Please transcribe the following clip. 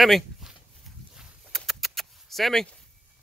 Sammy. Sammy.